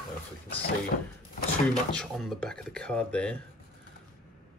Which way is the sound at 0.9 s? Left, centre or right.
Left.